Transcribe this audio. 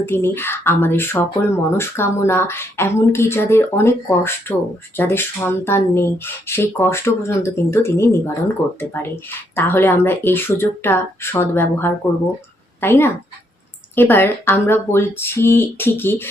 তিনি আমাদের সকল মনস্কামনা, এমনকি যাদের অনেক কষ্ট, যাদের সন্তান নেই, সেই কষ্ট পর্যন্ত কিন্তু তিনি নিবারণ করতে পারে। তাহলে আমরা এই সুযোগটা সদ্ব্যবহার করব, তাই না? এবার আমরা বলছি ঠিকই।